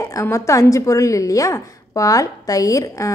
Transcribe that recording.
மொத்தம் 5 பொருள் இல்லையா? பால், தயிர்,